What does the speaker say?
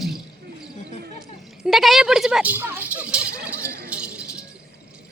இந்த கையை பிடிச்சு பாரு.